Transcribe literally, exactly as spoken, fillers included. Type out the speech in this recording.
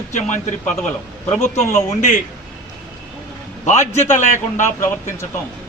ముఖ్యమంత్రి పదవిలో ప్రభుత్వంలో ఉండి బాధ్యత లేకుండా ప్రవర్తించటం.